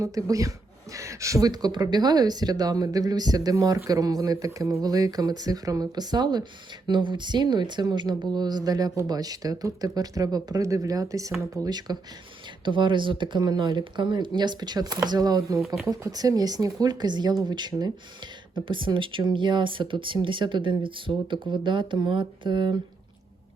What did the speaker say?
Бо я швидко пробігаюсь рядами, дивлюся, де маркером вони такими великими цифрами писали нову ціну, і це можна було здаля побачити. А тут тепер треба придивлятися на поличках товари з отакими наліпками. Я спочатку взяла одну упаковку, це м'ясні кульки з яловичини. Написано, що м'ясо тут 71%, вода, томат.